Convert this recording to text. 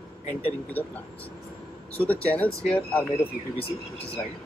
enter into the plants. So the channels here are made of UPVC, which is right.